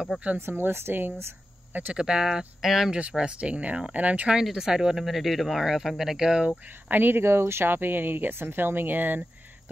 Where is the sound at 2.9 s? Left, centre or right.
Centre.